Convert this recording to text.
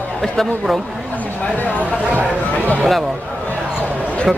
Basta mo, bro. Wala ba?